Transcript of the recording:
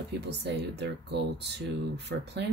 People say their go-to for planning.